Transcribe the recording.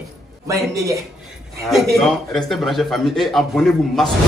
My nigga. Ah, donc, restez branchés, famille, et abonnez-vous massivement.